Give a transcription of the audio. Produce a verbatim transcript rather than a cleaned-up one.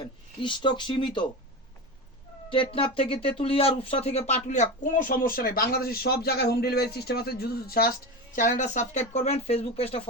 Stock সীমিত। টেকনাফ থেকে তেতুলিয়া, রূপসা থেকে পাটুলিয়া, কোনো সমস্যা নেই। বাংলাদেশের সব জায়গায় home delivery system আছে। যদি জাস্ট চ্যানেলটা সাবস্ক্রাইব করবেন, ফেসবুক পেজটা।